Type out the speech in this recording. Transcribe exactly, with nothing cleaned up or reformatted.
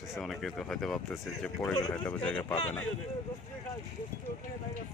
অনেকে তো হয়তো ভাবতেছে যে পড়ে গেলে হয়তো জায়গা পাবে না।